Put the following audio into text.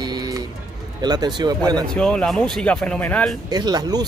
Y la atención es buena. La atención, la música fenomenal. Es las luces.